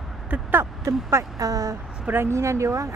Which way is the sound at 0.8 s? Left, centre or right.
Right.